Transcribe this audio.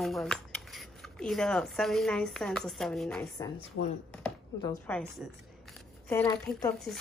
Was either 79 cents or 79 cents, one of those prices. Then I picked up this